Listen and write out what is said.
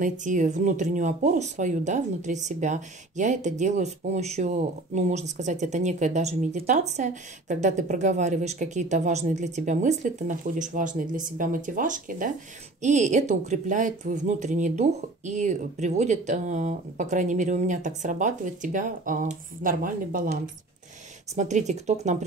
Найти внутреннюю опору свою, да, внутри себя. Я это делаю с помощью, ну, можно сказать, это некая даже медитация, когда ты проговариваешь какие-то важные для тебя мысли, ты находишь важные для себя мотивашки, да, и это укрепляет твой внутренний дух и приводит, по крайней мере, у меня так срабатывает, тебя в нормальный баланс. Смотрите, кто к нам